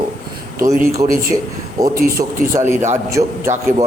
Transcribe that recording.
তৈরি করেছে অতি শক্তিশালী রাজ্য, যাকে বলে।